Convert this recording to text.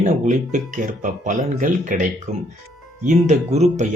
உழைப்புக்கேற்ப பலன்கள் கிடைக்கும். இந்த குரு.